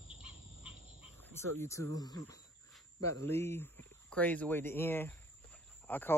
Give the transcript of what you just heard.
What's up, YouTube? About to leave. Crazy way to end. I called.